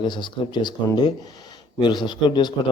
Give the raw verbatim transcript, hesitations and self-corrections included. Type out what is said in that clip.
Subscribe చేసుకోండి. మీరు subscribe చేసుకోవడం.